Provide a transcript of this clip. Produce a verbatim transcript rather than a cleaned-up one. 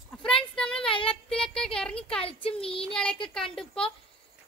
Friends, നമ്മൾ വെള്ളത്തിലൊക്കെ ഇറങ്ങി കളിച്ച് മീനുകളൊക്കെ കണ്ടിപ്പോ.